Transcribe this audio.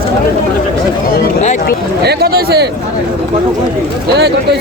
এ কত হয়েছে? এ কত?